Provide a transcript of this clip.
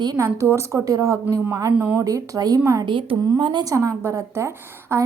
ನಾನು ತೋರಿಸ್ಕೊಟ್ಟಿರೋ ಹಾಗೆ ನೀವು ಮಾಡಿ ನೋಡಿ, ಟ್ರೈ ಮಾಡಿ, ತುಂಬಾ ಚೆನ್ನಾಗಿ ಬರುತ್ತೆ.